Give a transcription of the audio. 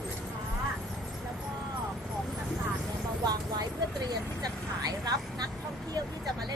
สินค้าแล้วก็ของต่างๆเนี่ยมาวางไว้เพื่อเตรียมที่จะขายรับนักท่องเที่ยวที่จะมาเล่น